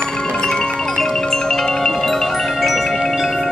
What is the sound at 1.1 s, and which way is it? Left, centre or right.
Marimba, centre.